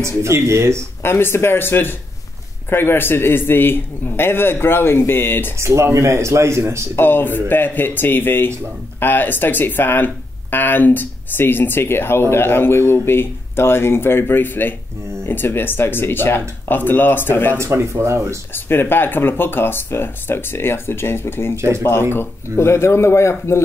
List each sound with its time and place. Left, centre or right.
0.0 s a man's voice: right
1.0 s speech: left
5.6 s a man's voice: right
7.0 s speech: left
17.6 s speech: right
18.5 s speech: left